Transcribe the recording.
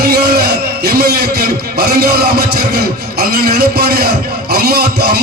வருங்கால எம்எல்ஏக்கள், வருங்கால அமைச்சர்கள் அண்ணன் எடப்பாடியார் அம்மா.